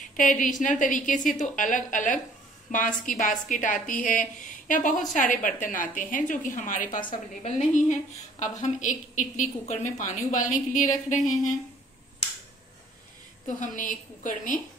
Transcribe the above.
Traditional तरीके से तो अलग अलग बांस की बास्केट आती है या बहुत सारे बर्तन आते हैं जो कि हमारे पास अवेलेबल नहीं है। अब हम एक इडली कुकर में पानी उबालने के लिए रख रहे हैं। तो हमने एक कुकर में